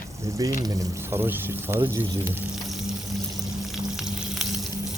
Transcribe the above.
Bebeğim benim. Sarı, sarı civcivim.